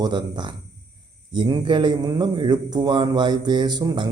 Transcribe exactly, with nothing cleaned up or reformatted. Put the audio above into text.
தந்தார். எங்களை முன்னம் எழுப்புவான் வாய்பேசும்.